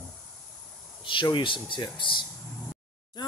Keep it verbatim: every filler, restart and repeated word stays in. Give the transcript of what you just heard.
I'll show you some tips.